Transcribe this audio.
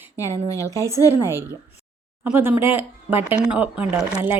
ഞാനത് നിങ്ങൾക്ക് അയച്ചു തരുന്നതായിരിക്കും. അപ്പോൾ നമ്മുടെ ബട്ടൺ കണ്ടോ, നല്ല.